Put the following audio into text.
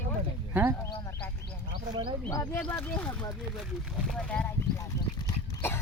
હે? બબે બબે હ, બબે બબે. વધારે આવી લાગે.